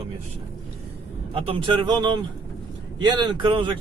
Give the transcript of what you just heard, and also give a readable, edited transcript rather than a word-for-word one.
Jeszcze. A tą czerwoną jeden krążek.